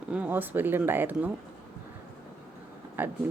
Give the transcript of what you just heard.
ഹോസ്പിറ്റലിലുണ്ടായിരുന്നു. Admit.